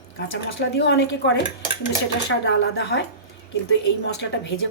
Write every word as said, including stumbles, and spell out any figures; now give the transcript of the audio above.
কাঁচা মশলা দিয়েও অনেকে করে, কিন্তু সেটার স্বাদ আলাদা হয়। কিন্তু এই মশলাটা ভেজে।